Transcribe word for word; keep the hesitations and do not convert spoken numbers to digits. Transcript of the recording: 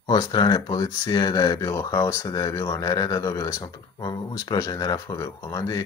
Od strane policije, da je bilo haosa, da je bilo nereda, dobili smo ispražnjene rafove u Holandiji.